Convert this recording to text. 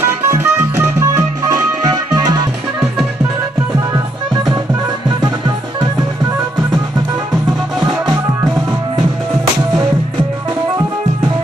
(no speech)